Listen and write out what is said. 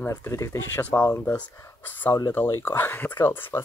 Ir turiu tik tai 6 valandas saulėto laiko. Atkal tas pats.